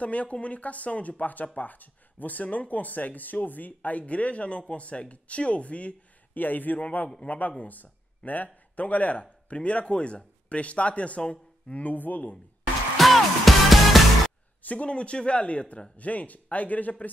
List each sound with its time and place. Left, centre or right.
0.0 s speech: left
6.3 s speech: left
11.8 s speech: left
12.9 s music: centre
14.6 s speech: left